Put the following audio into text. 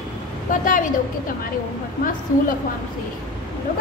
બતાવી દઉં કે તમારે હોમવર્કમાં શું લખવાનું છે, બરોબર?